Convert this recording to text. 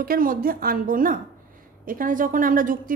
মধ্যে আনবো না। এখানে যখন আমরা যুক্তি